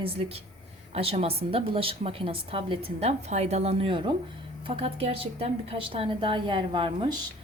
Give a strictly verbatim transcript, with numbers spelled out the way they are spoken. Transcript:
Temizlik aşamasında bulaşık makinesi tabletinden faydalanıyorum. Fakat gerçekten birkaç tane daha yer varmış.